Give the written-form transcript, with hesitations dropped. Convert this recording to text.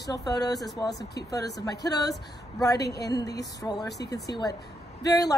Photos as well as some cute photos of my kiddos riding in the stroller so you can see what very large.